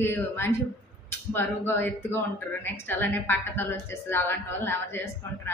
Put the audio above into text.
మనిషి బరువుగా ఎత్తుగా ఉంటారు. నెక్స్ట్ అలానే పట్టతలు వచ్చేస్తుంది. అలాంటి వాళ్ళని ఎవరు చేసుకుంటారు?